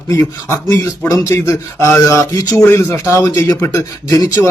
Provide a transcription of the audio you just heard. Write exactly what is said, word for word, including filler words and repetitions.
അഗ്നിയും അഗ്നിയിൽ സ്ഫുടം ചെയ്ത് ആ, ആ, തീച്ചൂളയിൽ സ്രഷ്ടാവം ചെയ്യപ്പെട്ട് ജനിച്ചു.